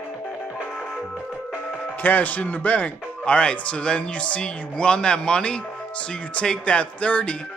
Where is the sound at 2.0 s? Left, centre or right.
Left.